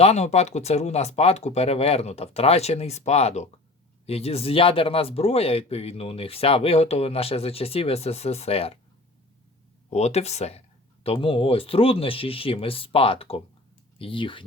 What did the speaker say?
Даному випадку це руна спадку перевернута, втрачений спадок. Ядерна зброя, відповідно, у них вся виготовлена ще за часів СССР. От і все. Тому ось труднощі з чим? Із спадком їхнім.